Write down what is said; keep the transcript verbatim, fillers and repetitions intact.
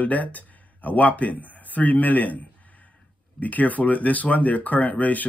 Debt, a whopping three million. Be careful with this one. Their current ratio.